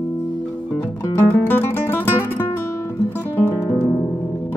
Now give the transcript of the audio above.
(no speech)